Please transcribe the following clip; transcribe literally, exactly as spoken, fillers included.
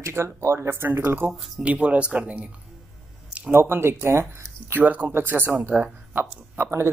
Ventricle और left ventricle को depolarise कर देंगे। नाउ अपन देखते हैं Q R complex कैसे बनता है। अब अपन ने।